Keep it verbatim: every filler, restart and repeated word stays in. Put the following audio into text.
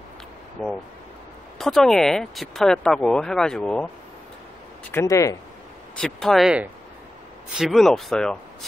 뭐 토정의 집터였다고 해가지고, 근데 집터에 집은 없어요.